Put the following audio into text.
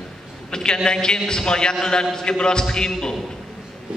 O'tgandan keyin biz yaqinlarimizga biroz qiyin bo'ldi.